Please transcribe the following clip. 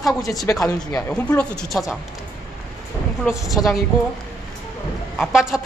타고 이제 집에 가는 중이야. 홈플러스 주차장. 홈플러스 주차장이고 아빠 차.